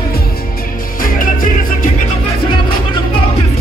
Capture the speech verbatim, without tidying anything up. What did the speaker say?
Kicking the genius and kicking the face and I'm looking to focus.